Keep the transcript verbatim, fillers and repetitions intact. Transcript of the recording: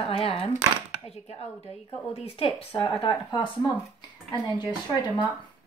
I am, as you get older, you've got all these tips, so I'd like to pass them on. And then just shred them up.